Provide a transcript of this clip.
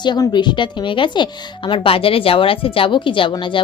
এখন বৃষ্টিটা থেমে গেছে, আমার বাজারে যাওয়ার আছে, যাবো কি যাবো না, যাব।